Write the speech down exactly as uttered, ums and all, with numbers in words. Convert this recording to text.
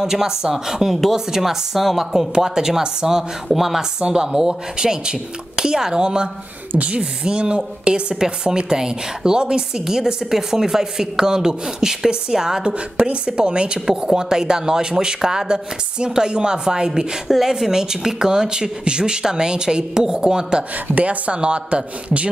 De maçã, um doce de maçã, uma compota de maçã, uma maçã do amor. Gente, que aroma divino esse perfume tem. Logo em seguida, esse perfume vai ficando especiado, principalmente por conta aí da noz moscada. Sinto aí uma vibe levemente picante, justamente aí por conta dessa nota de